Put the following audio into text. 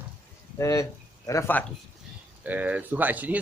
Rafatus. Słuchajcie, nie.